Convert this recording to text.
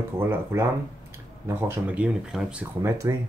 לכולם, אנחנו עכשיו מגיעים לבחינת פסיכומטרי.